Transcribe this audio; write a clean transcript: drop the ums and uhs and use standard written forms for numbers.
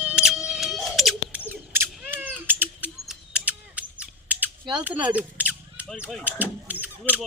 వెళ్తున్నాడు.